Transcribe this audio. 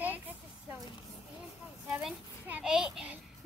This is so easy. 7, 8.